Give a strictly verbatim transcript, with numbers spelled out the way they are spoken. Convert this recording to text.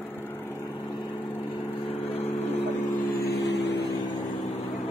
(no speech)